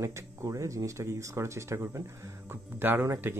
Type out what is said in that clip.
Connect করে জিনিসটাকে use করার চেষ্টা করবেন। খুব দারুণ একটা।